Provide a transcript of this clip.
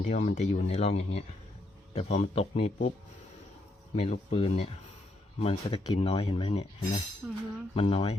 ที่ว่ามันจะอยู่ในร่องอย่างเงี้ย แต่พอมันตกนี่ปุ๊บ เม็ดลูกปืนเนี่ย มันก็จะกินน้อยเห็นไหมเนี่ยเห็นไหม อือฮึ มันน้อย